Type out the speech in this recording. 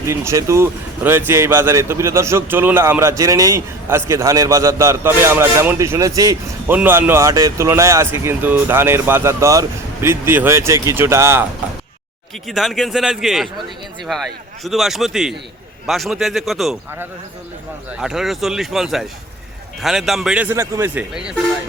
দিন সেতু রয়েছে এই বাজারে। তো প্রিয় দর্শক, চলুন আমরা জেনে নেই আজকে ধানের বাজার দর। তবে আমরা যেমনটি শুনেছি, অন্য অন্য হাটের তুলনায় আজকে কিন্তু ধানের বাজার দর বৃদ্ধি হয়েছে কিছুটা। কি কি ধান কিনছেন আজকে? বাসমতি কিনছি ভাই। শুধু বাসমতি? বাসমতি আজকে কত? 1840 50। 1840-50। ধানের দাম বেড়েছে না কমেছে? বেড়েছে ভাই।